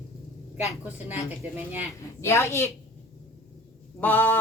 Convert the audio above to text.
การโฆษณาก็จะไม่ยากนะ เดี๋ยวอีกบอ